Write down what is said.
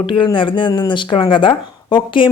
കുട്ടികൾ നിറഞ്ഞു നിന്ന നിഷ്കളങ്കത ഒക്കെ.